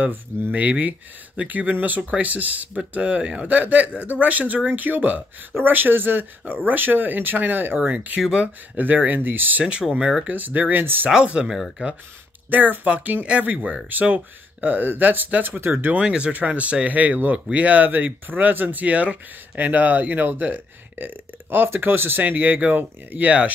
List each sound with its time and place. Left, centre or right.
0.0 s speech: right
8.2 s speech: centre
8.7 s speech: right
9.7 s speech: centre
10.2 s speech: right
12.4 s speech: right
16.0 s speech: centre